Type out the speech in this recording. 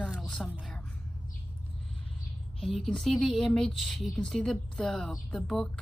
Journal somewhere. And you can see the image, you can see the book.